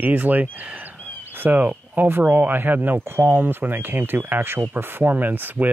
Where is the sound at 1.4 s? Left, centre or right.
Right.